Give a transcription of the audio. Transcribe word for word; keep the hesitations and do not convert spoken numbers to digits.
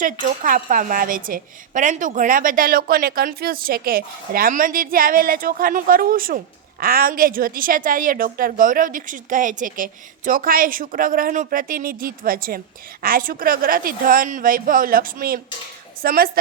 ચોખા આપવામાં આવે છે. પરંતુ ઘણા બધા લોકોને કન્ફ્યુઝ છે કે રામ મંદિરથી આવેલા ચોખાનું કરવું શું? આ અંગે જ્યોતિષાચાર્ય ડૉક્ટર ગૌરવ દીક્ષિત કહે છે કે ચોખા એ શુક્ર ગ્રહનું પ્રતિનિધિત્વ છે. આ શુક્ર ગ્રહથી ધન, વૈભવ, લક્ષ્મી સમસ્ત.